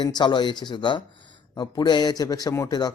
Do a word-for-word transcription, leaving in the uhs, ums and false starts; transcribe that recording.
चालू आहे याची सुद्धा. पुढे याच्यापेक्षा मोठे दाख.